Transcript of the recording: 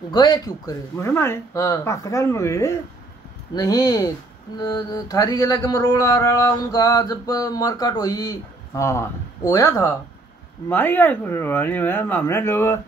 गए क्यूकर? मुसलमान? हाँ। पाकिस्तान में गए। नहीं, थारी गेला के रोला राला उनका जब मारकाट होई। हाँ। होया था? म्हारी गेल कुछ रोला नहीं होया, हमने लोग।